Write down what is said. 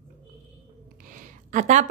आता.